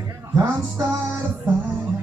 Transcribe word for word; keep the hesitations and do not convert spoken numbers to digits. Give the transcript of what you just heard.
Can't start a fire.